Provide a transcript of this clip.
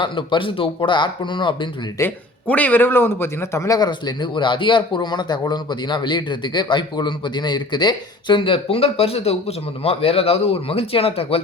இந்த பரிசு தொகுப்போட ஆட் பண்ணணும் அப்படின்னு சொல்லிட்டு கூடிய விரைவில் வந்து பார்த்தீங்கன்னா தமிழக அரசுலேருந்து ஒரு அதிகாரப்பூர்வமான தகவல் வந்து பார்த்தீங்கன்னா வெளியிடுறதுக்கு வாய்ப்புகள் வந்து பார்த்தீங்கன்னா இருக்குது. ஸோ இந்த பொங்கல் பரிசு தொகுப்பு சம்மந்தமாக வேறு ஏதாவது ஒரு மகிழ்ச்சியான தகவல்.